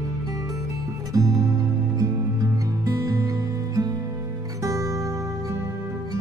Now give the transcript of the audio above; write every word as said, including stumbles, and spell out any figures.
(no speech)